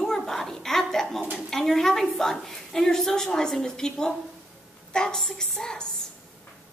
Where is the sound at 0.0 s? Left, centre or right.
Centre.